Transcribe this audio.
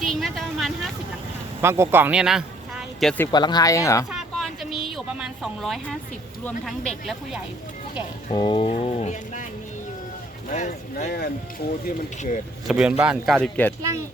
ริงน่าจะประมาณ 50 หลังคา บ้านกกอกเนี่ยนะ ใช่ 70กว่าหลังคาเองเหรอ ประชากรจะมีอยู่ประมาณ 250 รวมทั้งเด็กและผู้ใหญ่ผู้แก่ โอ้ เรียนบ้านมีอยู่ ไหนอันภูที่มันเกิด ทะเบียนบ้าน 97 หลัง